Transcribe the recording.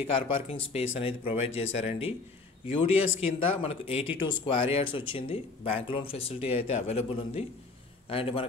Car parking space అనేది provide చేశారండి. UDS కింద మనకు 82 స్క్వేర్ యార్డ్స్ వచ్చింది. Bank loan facility అయితే అవైలబుల్ ఉంది. అండ్ మనకు.